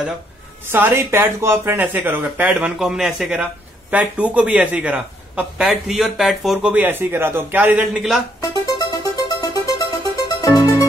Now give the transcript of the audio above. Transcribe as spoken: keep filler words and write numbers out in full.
जाओ। सारे पैड को आप फ्रेंड ऐसे करोगे, पैड वन को हमने ऐसे करा, पैड टू को भी ऐसे ही करा, अब पैड थ्री और पैड फोर को भी ऐसे ही करा, तो क्या रिजल्ट निकला?